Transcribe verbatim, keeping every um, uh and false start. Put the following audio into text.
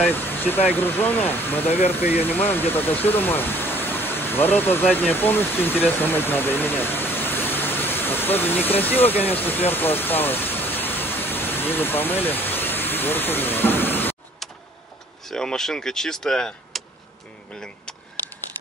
Считай, груженая, мы до верха ее не моем, где-то до сюда моем. Ворота задние полностью, интересно, мыть надо или нет. Вот тоже некрасиво, конечно, сверху осталось. Снизу помыли, сверху нет. Все, машинка чистая. Блин.